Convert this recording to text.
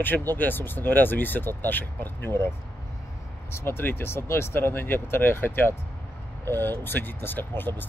Очень многое, собственно говоря, зависит от наших партнеров. Смотрите, с одной стороны, некоторые хотят усадить нас как можно быстрее.